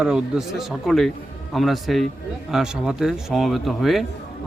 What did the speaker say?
উদ্দেশ্যে সকলেই আমরা সেই সভাতে সমবেত হয়ে।